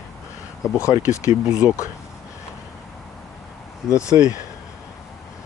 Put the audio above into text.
Або харківський бузок. На цей